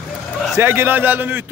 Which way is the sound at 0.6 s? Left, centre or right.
Right.